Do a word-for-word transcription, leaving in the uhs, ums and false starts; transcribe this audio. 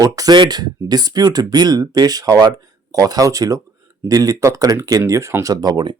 ও trade dispute বিল পেশ হওয়ার কথাও ছিল দিল্লির তৎকালীন কেন্দ্রীয় সংসদ ভবনে।